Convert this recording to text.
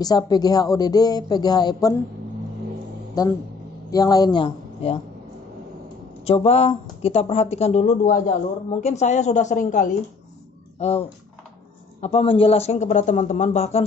Bisa PGH ODD, PGH Event, dan yang lainnya ya. Coba kita perhatikan dulu dua jalur. Mungkin saya sudah sering kali menjelaskan kepada teman-teman, bahkan